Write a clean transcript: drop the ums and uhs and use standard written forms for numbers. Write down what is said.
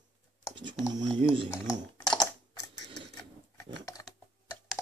Which one am I using now? Yeah.